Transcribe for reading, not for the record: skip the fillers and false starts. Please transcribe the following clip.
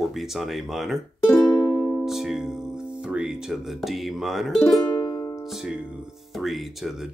Beats on A minor, 2, 3 to the D minor, 2, 3 to the